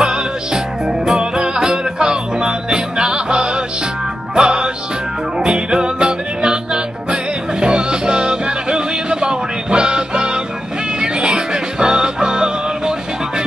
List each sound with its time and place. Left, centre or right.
0.0 s music: centre